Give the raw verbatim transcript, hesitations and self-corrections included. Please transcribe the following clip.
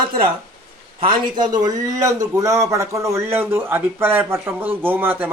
ಮಾತ್ರ ಹಾಗಿತ ಒಂದು ಒಳ್ಳೆ ಒಂದು ಗುಣ ಪಡ್ಕೊಂಡು ಒಳ್ಳೆ ಒಂದು ಅಭಿಪ್ರಾಯ ಪಟ್ಟಂಬುದು ಗೋಮಾತೆ.